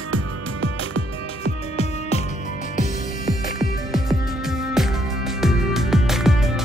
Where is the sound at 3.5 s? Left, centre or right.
Centre.